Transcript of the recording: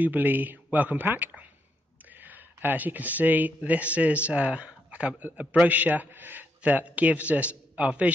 Jubilee Welcome Pack. As you can see, this is like a brochure that gives us our vision.